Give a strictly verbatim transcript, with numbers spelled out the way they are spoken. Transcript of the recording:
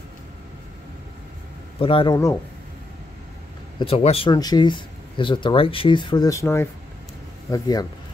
But I don't know. It's a Western sheath. Is it the right sheath for this knife? Again,